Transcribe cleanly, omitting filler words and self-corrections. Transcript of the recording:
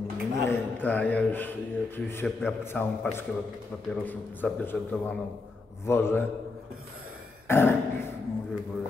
Nie, tak, ja już oczywiście ja całą paczkę papierosów zapieczętowaną wożę. Mówię, bo